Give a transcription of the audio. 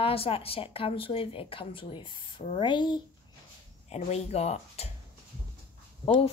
Cars that set comes with, it comes with three, and we got all.